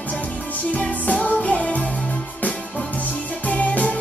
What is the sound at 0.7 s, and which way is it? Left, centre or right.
Music, left.